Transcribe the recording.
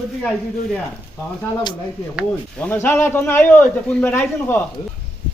দিকে আইছি দৌড়িয়া আমার শালা বলাইছে কই? আমার শালা তো নাই, ওই তো কোন বেড়াইছেন ক।